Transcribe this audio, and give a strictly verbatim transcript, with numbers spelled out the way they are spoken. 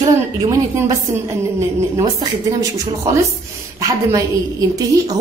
يومين اتنين بس نوسخ الدنيا، مش مشكلة خالص لحد ما ينتهي.